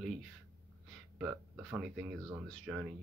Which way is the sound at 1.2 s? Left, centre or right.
Centre.